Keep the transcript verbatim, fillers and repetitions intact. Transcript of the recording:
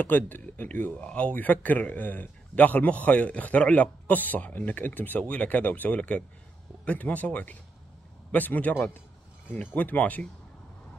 أو يفكر داخل مخه يخترع له قصة انك انت مسوي له كذا ومسوي له كذا، وانت ما سويت له، بس مجرد انك وانت ماشي.